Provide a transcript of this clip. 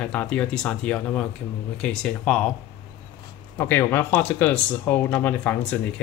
来答第二、第三题啊。那么我们可以先画哦。OK，我们画这个的时候，那么你房子你可以。